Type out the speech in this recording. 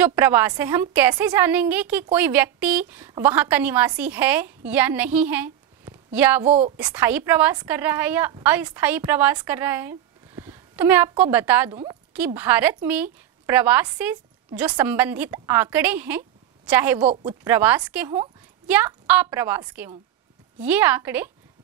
जो प्रवास है, हम कैसे जानेंगे कि कोई व्यक्ति वहाँ का निवासी है या नहीं है, या वो स्थायी प्रवास कर रहा है या अस्थायी प्रवास कर रहा है? तो मैं आपको बता दूं कि भारत में प्रवास से जो संबंधित आंकड़े हैं, चाहे वो उत्प्रवास के हों या आप्रवास के हों, ये आंकड़े